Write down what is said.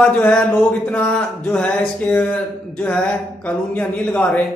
जो है लोग इतना जो है इसके जो है कॉलोनियां नहीं लगा रहे।